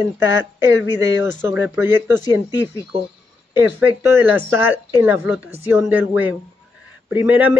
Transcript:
Presentar el video sobre el proyecto científico Efecto de la sal en la flotación del huevo. Primeramente,